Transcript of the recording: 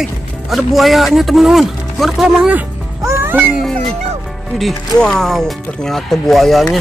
Ada buayanya teman-teman. Mana kelomangnya? Wih, wow, ternyata buayanya.